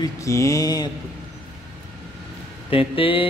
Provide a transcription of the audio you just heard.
1.500. Tentei.